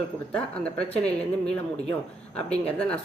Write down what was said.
கொடுத்தா அந்த பிரச்சனையிலேருந்து மீள முடியும் அப்படிங்கிறத நான்.